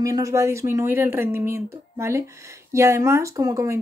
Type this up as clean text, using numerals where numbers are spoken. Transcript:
Nos va a disminuir el rendimiento, ¿vale? Y además, como comenté,